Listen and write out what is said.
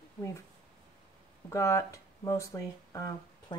We've got mostly plain.